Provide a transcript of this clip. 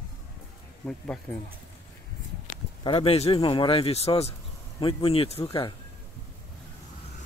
Muito bacana. Parabéns, viu, irmão? Morar em Viçosa. Muito bonito, viu, cara?